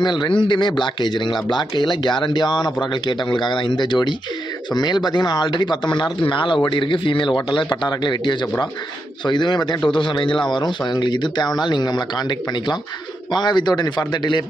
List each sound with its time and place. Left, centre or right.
0.0 s speech: left
4.7 s speech: left
9.8 s a man's voice: left